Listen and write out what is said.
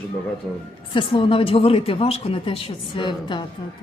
Багато. Це слово навіть говорити важко, не те, що це та.